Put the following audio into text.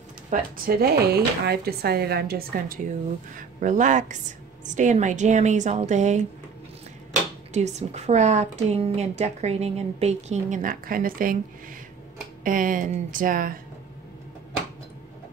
But today I've decided I'm just going to relax, stay in my jammies all day, do some crafting and decorating and baking and that kind of thing. And